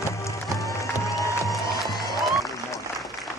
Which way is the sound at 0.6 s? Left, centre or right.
Left.